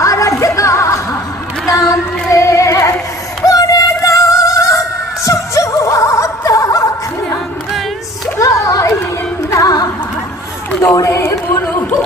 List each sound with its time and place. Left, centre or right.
0.0 s music: left
1.7 s female singing: left
3.4 s music: left
8.4 s a sound: left
9.5 s singing: left
11.0 s a sound: left